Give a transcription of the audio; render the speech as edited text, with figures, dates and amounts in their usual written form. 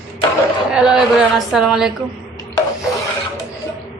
Hello everyone, আসসালামু আলাইকুম।